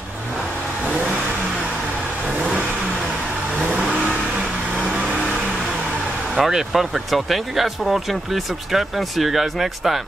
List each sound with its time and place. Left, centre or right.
2.2 s vehicle: right
6.3 s speech: centre